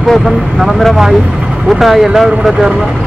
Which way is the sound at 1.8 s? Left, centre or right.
Centre.